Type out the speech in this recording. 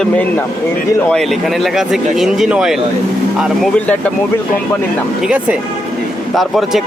Main নাম engine oil, এখানে লেখা আছে কি ইঞ্জিন অয়েল, আর মোবিলটা একটা মোবিল কোম্পানির নাম, ঠিক আছে। তারপরে চেক।